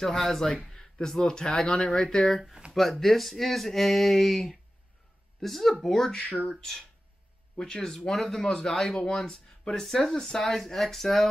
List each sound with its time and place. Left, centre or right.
0.0 s speech: centre
2.0 s speech: centre